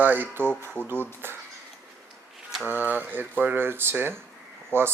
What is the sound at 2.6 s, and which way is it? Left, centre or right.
Speech, right.